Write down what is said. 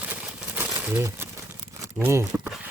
โอเค นี่